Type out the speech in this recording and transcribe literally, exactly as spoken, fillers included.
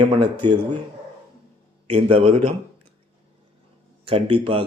நியமனத் தேர்வு இந்த வருடம் கண்டிப்பாக.